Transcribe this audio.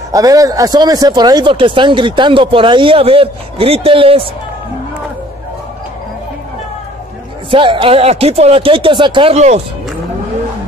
A ver, asómese por ahí porque están gritando por ahí. A ver, gríteles. Aquí por aquí hay que sacarlos.